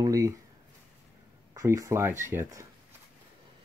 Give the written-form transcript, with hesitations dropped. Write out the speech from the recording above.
Only 3 flights yet.